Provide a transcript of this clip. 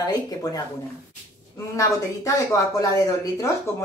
Veis que pone alguna. Una botellita de Coca-Cola de 2 litros, como